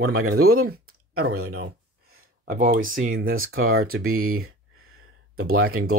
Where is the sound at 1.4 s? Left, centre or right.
Right.